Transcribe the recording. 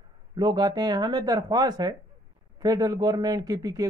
लोग आते हैं। हमें दरख्वास्त है federal government, KPK।